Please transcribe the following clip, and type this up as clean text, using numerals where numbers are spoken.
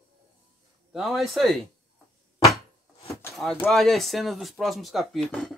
Então é isso aí. Aguarde as cenas dos próximos capítulos.